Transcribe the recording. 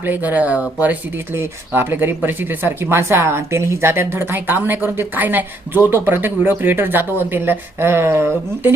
आपले घर परिस्थितीतली, आपले गरीब परिस्थितीसारखी माणसं आणि त्यांनी ही जात्यात धड काही काम नाही करून ते काय नाही. जो तो प्रत्येक व्हिडिओ क्रिएटर जातो आणि त्यांना त्यांनी.